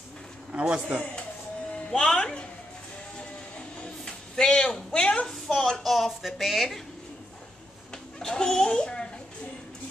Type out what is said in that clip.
And what's that? One, they will fall off the bed. Two,